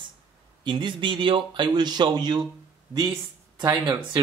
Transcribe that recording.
In this video I will show you this timer.